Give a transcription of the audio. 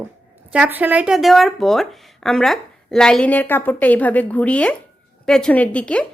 চাপ সেলাইটা দেওয়ার পর আমরা লাইলিনের কাপড়টা এইভাবে ঘুরিয়ে পেছনের দিকে।